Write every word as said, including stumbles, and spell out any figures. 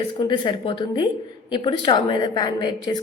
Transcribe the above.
చేసుకుంటే సరిపోతుంది. ఇప్పుడు స్టవ్ మీద ప్యాన్ వేడి చేసుకు.